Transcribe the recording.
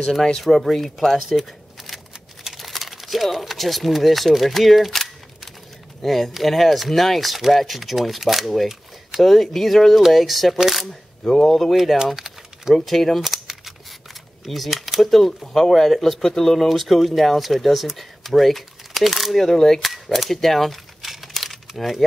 Is a nice rubbery plastic. So just move this over here. And it has nice ratchet joints, by the way. So these are the legs. Separate them. Go all the way down. Rotate them. Easy. While we're at it, let's put the little nose cone down so it doesn't break. Same thing with the other leg. Ratchet down. All right, yeah.